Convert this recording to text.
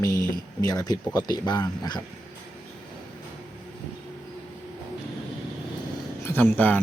มีอะไรผิดปกติบ้างนะครับ ทำการ